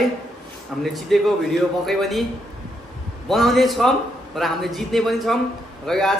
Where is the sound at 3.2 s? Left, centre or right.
Centre.